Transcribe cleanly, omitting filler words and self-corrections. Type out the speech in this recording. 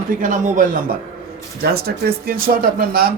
ঠিকানা, mobile number, just একটা screenshot, আপনার নাম।